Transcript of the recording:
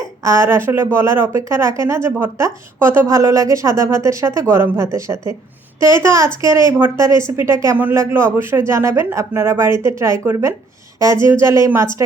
আর আসলে বলার অপেক্ষা রাখে না যে ভর্তা কত ভালো লাগে সাদা ভাতের সাথে, গরম ভাতের সাথে। তো এই তো আজকের এই ভর্তা রেসিপিটা কেমন লাগলো অবশ্যই জানাবেন, আপনারা বাড়িতে ট্রাই করবেন। অ্যাজ ইউজুয়াল এই মাছটা।